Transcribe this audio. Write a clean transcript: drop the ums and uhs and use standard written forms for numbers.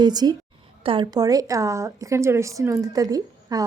খেয়েছি। তারপরে এখানে চলে এসেছি নন্দিতা দি।